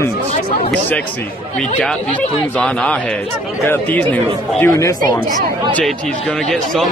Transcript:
We sexy. We got these plumes on our heads. We got these new uniforms. JT's gonna get some.